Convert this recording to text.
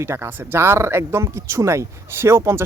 টাকা আছে, যার একদম কিচ্ছু নাই সেও 50।